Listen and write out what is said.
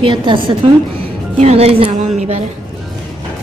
بیاد دستتون یه مقداری زمان می‌بره.